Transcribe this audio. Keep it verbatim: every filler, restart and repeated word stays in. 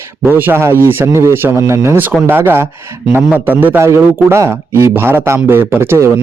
ಬಹುಶಃ ಈ ಸನ್ನಿವೇಶವನ್ನು ನೆನೆಸ್ಕೊಂಡಾಗ ನಮ್ಮ ತಂದೆ ತಾಯಿಗಳು ಕೂಡ ಈ ಭಾರತಾಂಬೆಯ ಪರಿಚಯವನ್ನು.